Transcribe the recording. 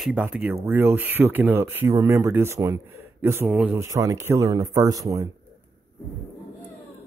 She about to get real shooken up. She remembered this one. This one was trying to kill her in the first one.